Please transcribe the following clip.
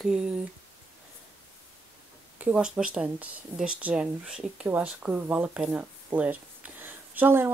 Que eu gosto bastante destes géneros e que eu acho que vale a pena ler. Já leram?